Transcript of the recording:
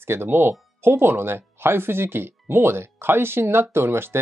けども、ポボのね、配布時期、もうね、開始になっておりまして、